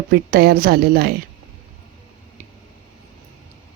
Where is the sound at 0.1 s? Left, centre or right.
Right.